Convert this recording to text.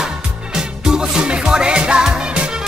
Tuvo su mejor edad.